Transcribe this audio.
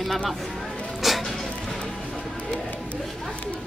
In my mouth.